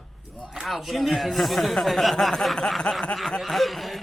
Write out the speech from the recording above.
Ya Şimdi-